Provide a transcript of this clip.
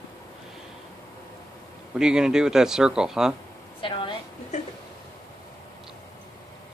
What are you going to do with that circle, huh? Sit on it.